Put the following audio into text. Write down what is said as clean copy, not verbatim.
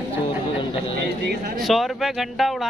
100 रुपये घंटा। 100 रुपये घंटा उड़ा।